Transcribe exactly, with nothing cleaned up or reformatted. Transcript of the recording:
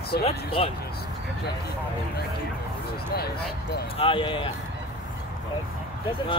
So that's fun. Ah, yeah, yeah, yeah. Doesn't.